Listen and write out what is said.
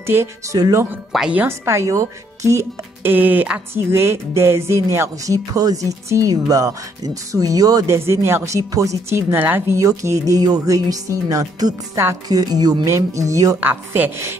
Selon kwayans pa yo, ki atire des énergies positives sou yo, des énergies positives nan lavi yo ki ede yo reyisi nan tout sa ke yo menm yo ap fè.